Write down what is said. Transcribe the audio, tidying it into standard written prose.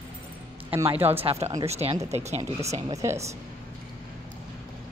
And my dogs have to understand that they can't do the same with his.